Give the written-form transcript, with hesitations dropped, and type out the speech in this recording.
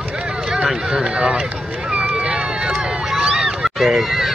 Now you turn it off. Okay.